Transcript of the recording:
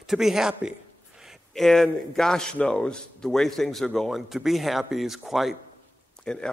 To be happy. And gosh knows, the way things are going, to be happy is quite an